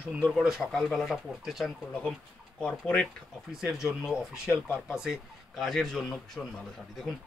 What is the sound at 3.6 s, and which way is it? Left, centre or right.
Speech, centre.